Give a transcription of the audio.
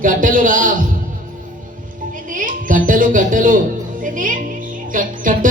కట్టెలు రా. ఏంది? కట్టెలు కట్టెలు. ఏంది? కట్టెలు.